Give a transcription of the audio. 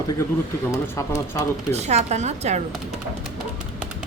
থেকে দূরত্ব কম, মানে 7 আনা 4 রত্তি আছে। 7 আনা 4 রত্তি।